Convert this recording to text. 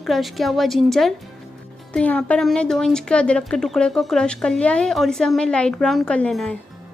Crush किया हुआ ginger. तो यहाँ पर हमने 2 इंच के अदरक के टुकड़े को क्रश कर लिया है और इसे हमें लाइट ब्राउन कर लेना है।